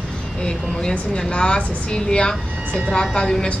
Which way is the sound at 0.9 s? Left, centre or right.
Centre.